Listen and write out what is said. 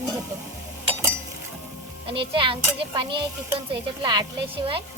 घेतो. आणि याच्या अंगचं जे पाणी आहे चिकनचं, याच्यातलं आटल्याशिवाय.